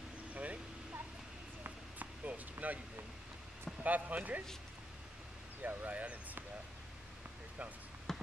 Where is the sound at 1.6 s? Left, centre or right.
Right.